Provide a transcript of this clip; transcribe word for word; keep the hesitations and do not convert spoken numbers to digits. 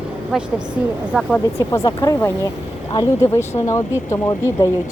Бачите, всі заклади ці позакривані, а люди вийшли на обід, тому обідають.